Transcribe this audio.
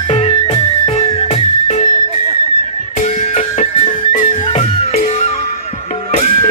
(no speech)